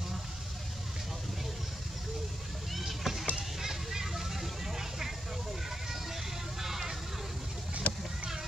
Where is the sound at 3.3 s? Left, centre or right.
Centre.